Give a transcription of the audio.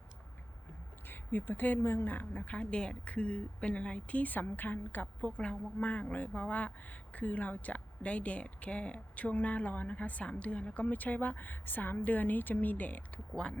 อยู่ประเทศเมืองหนาวนะคะ แดดคือเป็นอะไรที่สำคัญกับพวกเรามากๆเลย เพราะว่าคือเราจะได้แดดแค่ช่วงหน้าร้อนนะคะ 3 เดือนแล้วก็ไม่ใช่ว่า 3 เดือนนี้จะมีแดดทุกวัน